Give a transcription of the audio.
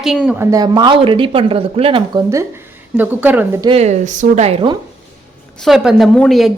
அந்த மாவு ரெடி பண்ணுறதுக்குள்ளே நமக்கு வந்து இந்த குக்கர் வந்துட்டு சூடாயிரும். ஸோ இப்போ இந்த 3 எக்.